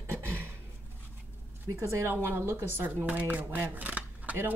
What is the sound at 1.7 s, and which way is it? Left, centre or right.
Speech, right.